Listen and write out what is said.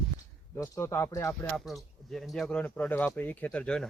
દોસ્તો, તો આપણે આપણો જે ઇન્ડિયા ગ્રોની પ્રોડક્ટ વાપરી એ ખેતર જોઈને.